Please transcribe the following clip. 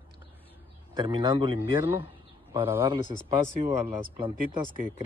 Terminando el invierno, para darles espacio a las plantitas que